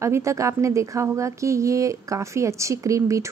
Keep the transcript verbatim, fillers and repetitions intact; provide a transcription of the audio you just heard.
अभी तक आपने देखा होगा कि ये काफ़ी अच्छी क्रीम बीट।